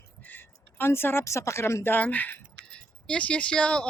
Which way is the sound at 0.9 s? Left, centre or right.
Left.